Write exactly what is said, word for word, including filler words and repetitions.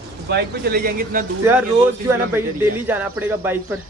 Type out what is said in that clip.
Bike पे चले जाएंगे, इतना दूर। तो यार रोज जो है ना भाई डेली जाना पड़ेगा बाइक पर।